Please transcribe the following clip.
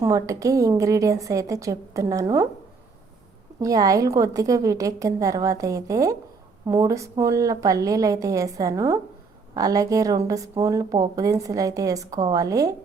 మట్టుకి ఇంగ్రీడియంట్స్ అయితే చెప్తున్నాను. ఈ ఆయిల్ కొద్దిగా వీటెక్కిన తర్వాత అయితే 3 స్పూన్ల పల్లీలు అయితే వేసాను. అలాగే 2 స్పూన్లు పోపు దినుసులు అయితే వేసుకోవాలి.